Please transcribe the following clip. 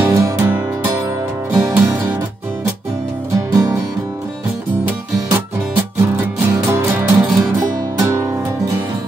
(no speech)